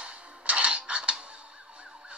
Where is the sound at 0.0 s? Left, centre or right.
Right.